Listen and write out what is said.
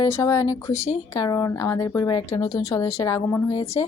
সবাই অনেক খুশি, কারণ আমাদের পরিবারে একটা নতুন সদস্যের আগমন হয়েছে।